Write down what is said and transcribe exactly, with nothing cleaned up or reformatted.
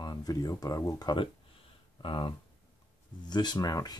On video, but I will cut it. Um, this mount